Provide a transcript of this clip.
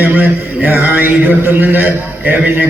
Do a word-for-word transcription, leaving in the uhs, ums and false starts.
നമ്മൾ ആ ഇരുപത്തൊന്നിന്റെ പിന്നെ.